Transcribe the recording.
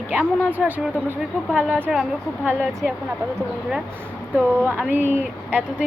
কেমন আছো? আশা করি তোমরা সবাই খুব ভালো আছো আর আমিও খুব ভালো আছি এখন আপাতত বন্ধুরা। তো আমি এতদিন